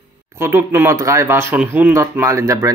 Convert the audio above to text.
Produkt Nummer 3 war schon 100 Mal in der Brand.